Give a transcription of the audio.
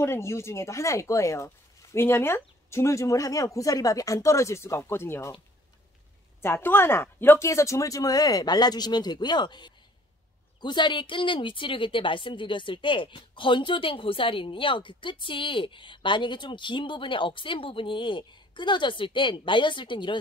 이유 중에도 하나일 거예요. 왜냐면 주물주물하면 고사리밥이 안 떨어질 수가 없거든요. 자, 또 하나 이렇게 해서 주물주물 말라주시면 되고요. 고사리 끊는 위치를 그때 말씀드렸을 때 건조된 고사리는요, 그 끝이 만약에 좀 긴 부분에 억센 부분이 끊어졌을 땐, 말렸을 땐 이런